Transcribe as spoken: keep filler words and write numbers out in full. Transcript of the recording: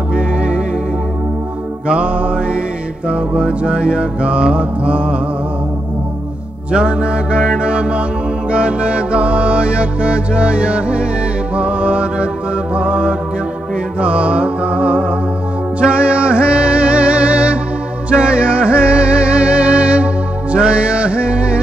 गाए तव जय गाथा। जनगण मंगलदायक जय हे भारत भाग्य विधाता। जय हे जय हे जय हे।